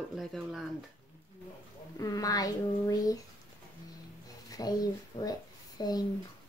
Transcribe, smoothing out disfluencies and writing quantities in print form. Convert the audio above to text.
Legoland? My least favourite thing.